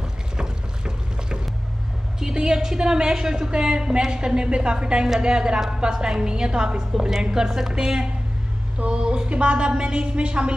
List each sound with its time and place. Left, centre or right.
0.4 s boat: right
2.1 s a woman's voice: centre